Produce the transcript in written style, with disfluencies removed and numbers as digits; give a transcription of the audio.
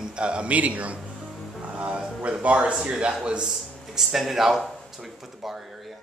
A meeting room where the bar is here, that was extended out so we could put the bar area.